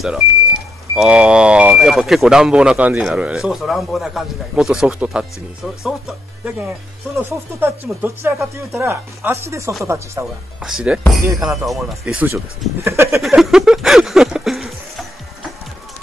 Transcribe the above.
たら。ああ、やっぱ結構乱暴な感じになるよね。そうそう、乱暴な感じになります。もっとソフトタッチに。ソフトだけど、そのソフトタッチもどちらかというたら足でソフトタッチした方が足でいいかなとは思います。 S 女ですね。